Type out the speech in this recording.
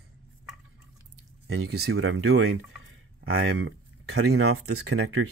And you can see what I'm doing. I'm cutting off this connector